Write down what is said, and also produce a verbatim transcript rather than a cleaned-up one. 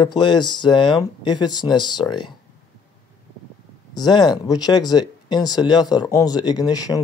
Replace them if it's necessary. Then we check the insulator on the ignition.